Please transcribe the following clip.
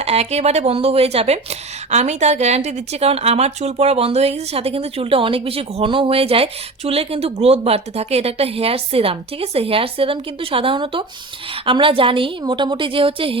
একেবারে বন্ধ হয়ে যাবে, আমি তার গ্যারান্টি দিচ্ছি। কারণ আমার চুল পড়া বন্ধ হয়ে গেছে, সাথে কিন্তু চুলটা অনেক বেশি ঘন হয়ে যায়, চুলে কিন্তু গ্রোথ বাড়তে থাকে। এটা একটা হেয়ার সিরাম, ঠিক আছে? হেয়ার সিরাম কিন্তু সাধারণত আমরা জানি মোটামুটি যে হচ্ছে।